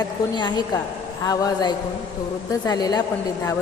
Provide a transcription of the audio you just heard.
कोणी आहे का? हा आवाज ऐकून तो वृद्ध झालेला पंडित धावत.